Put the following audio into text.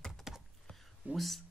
اوس.